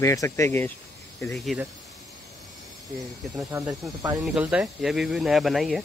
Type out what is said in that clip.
बैठ सकते हैं गेस्ट। ये देखिए इधर, ये कितना शानदार इसमें से पानी निकलता है। ये अभी भी नया बना ही है।